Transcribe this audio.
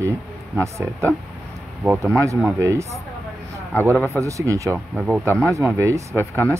Aqui na seta, volta mais uma vez. Agora vai fazer o seguinte, ó, vai voltar mais uma vez, vai ficar nessa.